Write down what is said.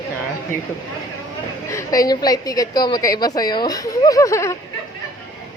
Ayun yung flight ticket ko, magkaiba sa'yo.